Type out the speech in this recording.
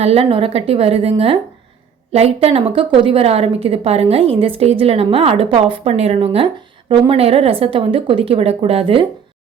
நல்லா நுரக்கட்டி வருதுங்க. லைட்டாக நமக்கு கொதி வர ஆரம்பிக்குது பாருங்கள். இந்த ஸ்டேஜில் நம்ம அடுப்பை ஆஃப் பண்ணிடணுங்க. ரொம்ப நேரம் ரசத்தை வந்து கொதிக்க விடக்கூடாது.